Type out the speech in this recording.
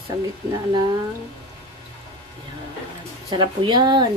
Sa gitna ng yan. Sarap po yan.